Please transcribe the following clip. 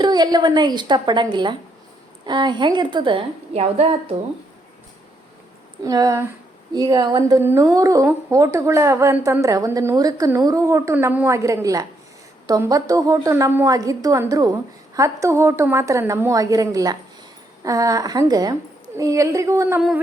ಎಲ್ಲವನ್ನ ಇಷ್ಟಪಡಂಗಿಲ್ಲ. ಹೆಂಗಿರ್ತದೆ ಯಾವುದೇ ಆತು, ಈಗ ಒಂದು 100 ಹೋಟುಗಳು ಅವ ಅಂತಂದ್ರೆ ಒಂದು 100ಕ್ಕೆ 100 ಹೋಟು ನಮ್ಮ ಆಗಿರಂಗಿಲ್ಲ. 90 ಹೋಟು ನಮ್ಮ ಆಗಿದ್ದು ಅಂದರೂ 10 ಹೋಟು ಮಾತ್ರ ನಮ್ಮ ಆಗಿರಂಗಿಲ್ಲ. ಹಂಗೆ ಎಲ್ರಿಗೂ ನಮ್ಮ.